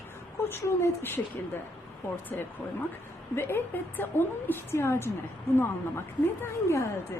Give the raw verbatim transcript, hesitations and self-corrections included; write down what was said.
Koçluğu net bir şekilde ortaya koymak ve elbette onun ihtiyacı ne? Bunu anlamak. Neden geldi?